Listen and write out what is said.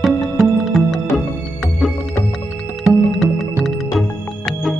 (no speech)